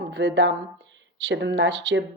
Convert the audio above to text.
Wydam 17.